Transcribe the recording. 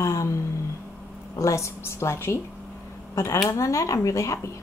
Less splashy. But other than that, I'm really happy.